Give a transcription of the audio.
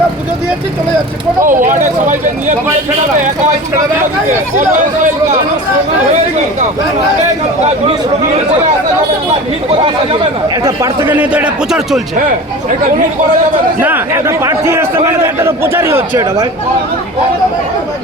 পুজো দিয়েছি, চলে যাচ্ছে। কোনো ও ওয়ার্ডে সবাইকে নিয়ে পুজো দিতে হবে, একা পুজো দিতে। Always welcome, always welcome. ভিড় করে আসা যাবে না, ভিড় করে আসা যাবে না। একটা প্রার্থীকে নিয়ে তো এটা প্রচার চলছে। হ্যাঁ, এটা ভিড় করা যাবে না। না, একটা প্রার্থী আসতে মানে তো একটা তো প্রচারই হচ্ছে এটা ভাই।